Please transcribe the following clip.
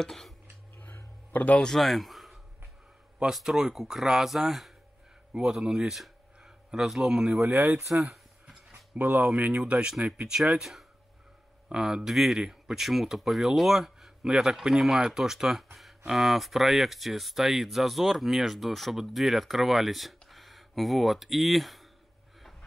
Продолжаем постройку КрАЗа. Вот он весь разломанный валяется. Была у меня неудачная печать. Двери почему-то повело. Но я так понимаю, то, что в проекте стоит зазор между, чтобы двери открывались. Вот. И